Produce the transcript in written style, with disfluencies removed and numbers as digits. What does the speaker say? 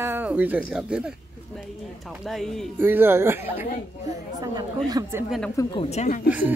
Ui giời, đẹp thế này. Đây, cháu đây. Ui giời ơi. Sang Hàn Quốc làm diễn viên đóng phim cổ trang.